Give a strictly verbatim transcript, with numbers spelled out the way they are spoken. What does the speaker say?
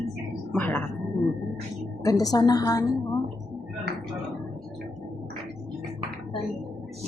Mahal. Ganda sana, honey, oh.